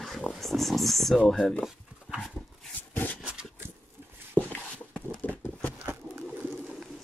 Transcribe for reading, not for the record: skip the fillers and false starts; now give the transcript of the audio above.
This is so heavy.